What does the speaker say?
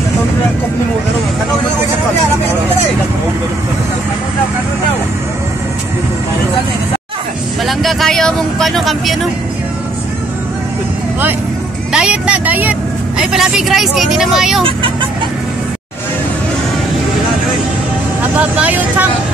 Palangga kayo mong kano kampiyon no. Oy, diet na, diet. Ay palabig rice kay di na maayo. Aba mayo chang.